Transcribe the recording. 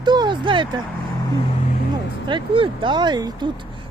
То, знаєте, ну, страйкують, да, і тут.